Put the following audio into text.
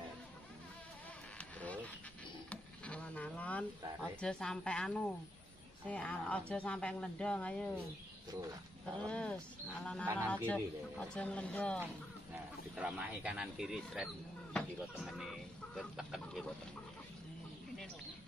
Terus. Alon-alon, aja sampai anu. Aja sampai nglendong, ayo. Terus. Terus alon-alon, aja nglendong. Nah, ditelamai kanan kiri sret kiwa tengene, terus teken kiwa tengene.